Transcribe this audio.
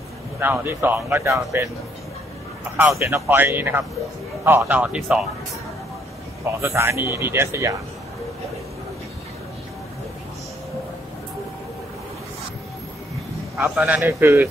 ทางออกที่2ก็จะเป็น เข้าเซ็นทรัลพอยต์นี้นะครับ ท่อทางออกที่2ของสถานี BTS สยาม ครับและนั่นก็คือ